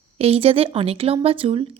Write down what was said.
এই যাদের অনেক লম্বা চুল।